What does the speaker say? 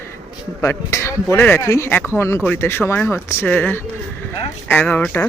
But বলে রাখি, এখন ঘড়িতে সময় হচ্ছে 11টা।